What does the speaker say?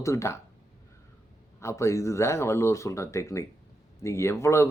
ஒத்துக்கிட்டான். அப்போ இதுதான் வள்ளுவர் சொல்கிற டெக்னிக். நீங்கள் எவ்வளோ